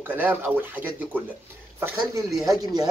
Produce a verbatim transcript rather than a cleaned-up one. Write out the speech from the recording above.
كلام أو الحاجات دي كلها. فخلي اللي يهاجم يهاجم.